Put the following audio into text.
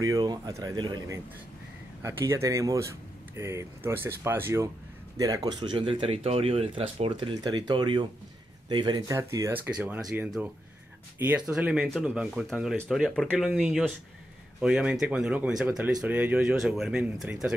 A través de los elementos. Aquí ya tenemos todo este espacio de la construcción del territorio, del transporte del territorio, de diferentes actividades que se van haciendo, y estos elementos nos van contando la historia, porque los niños, obviamente, cuando uno comienza a contar la historia de ellos, ellos se duermen en 30 segundos.